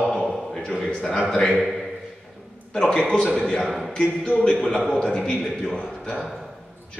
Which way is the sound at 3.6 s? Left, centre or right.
Centre.